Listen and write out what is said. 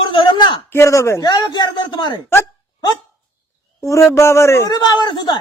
ধরলাম না। কে ধরবেন? কে কে ধরে তোমারে? হাট! ওরে বাবা রে। ওরে বাবা রে সুদা।